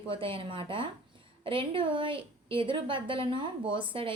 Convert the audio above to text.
పోతాయి అన్నమాట. రెండు ఎదురు బద్దలను బోత్సైడ్.